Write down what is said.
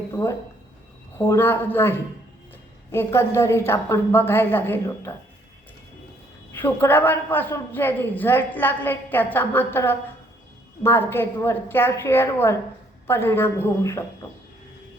मार्केटवर होणार नाही. एकंदरीत आपण बघायला गेलो तर शुक्रवारपासून जे रिझल्ट लागले त्याचा मात्र मार्केटवर, त्या शेअरवर परिणाम होऊ शकतो.